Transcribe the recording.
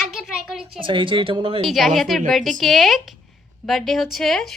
আগে ট্রাই করেছি। আচ্ছা, এই যে এটা মনে হয় এই জাহিয়াতের birthday cake, birthday হচ্ছে।